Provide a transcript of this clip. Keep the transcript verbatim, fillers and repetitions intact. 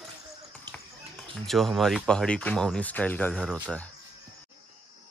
जो हमारी पहाड़ी कुमाऊनी स्टाइल का घर होता है।